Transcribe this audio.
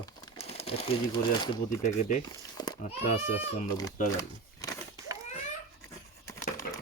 1 KG করে আছে প্রতি প্যাকেটে, 8টা আছে। আজকে আমরা ভুট্টা গাড়বো।